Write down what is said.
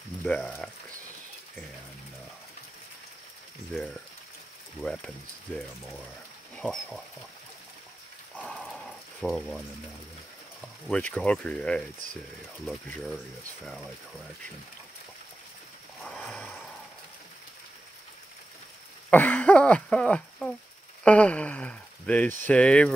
Backs and their weapons, they are more for one another, which co-creates a luxurious phallic erection. They savor.